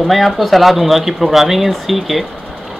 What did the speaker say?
तो मैं आपको सलाह दूंगा कि प्रोग्रामिंग इन सी के।